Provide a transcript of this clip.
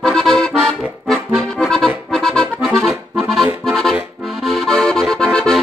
(no speech)